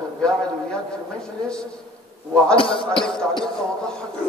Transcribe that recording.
قاعد وياك في مجلس وعلق عليك تعليقه وضحك.